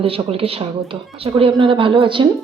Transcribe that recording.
সকলকে স্বাগত। আশা করি আপনারা ভালো আছেন।